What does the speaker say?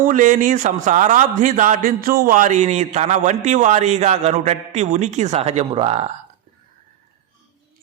లేని సంసారాబ్ధి దాటించు వారిని తన వంటి వారిగా గనుటట్టి ఉనికి సహజమురా.